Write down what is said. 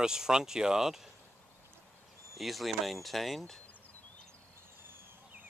Front yard, easily maintained.